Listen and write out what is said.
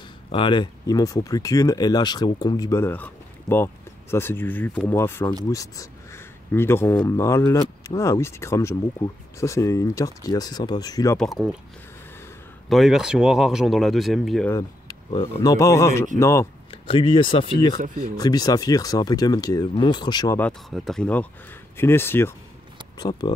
Allez, il m'en faut plus qu'une, et là je serai au comble du bonheur. Bon, ça c'est du vu pour moi, Flingouste. Nidoran mâle. Ah oui, Stickram, j'aime beaucoup. Ça c'est une carte qui est assez sympa. Celui-là par contre, dans les versions or argent, dans la deuxième... non, pas or argent, non. Rubis et Saphir. Rubis Saphir, c'est un Pokémon qui est monstre chiant à battre, Tarinor. Finessir, sympa.